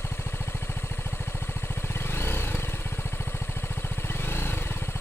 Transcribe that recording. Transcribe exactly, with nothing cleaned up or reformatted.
(no speech)